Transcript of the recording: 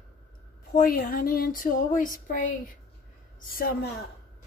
Pour your honey into. Always spray some.